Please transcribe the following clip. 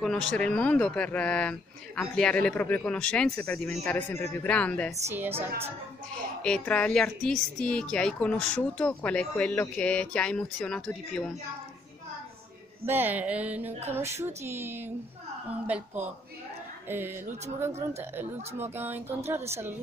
Conoscere il mondo, per ampliare le proprie conoscenze, per diventare sempre più grande. Sì, esatto. E tra gli artisti che hai conosciuto, qual è quello che ti ha emozionato di più? Beh, ne ho conosciuti un bel po'. L'ultimo che ho incontrato è stato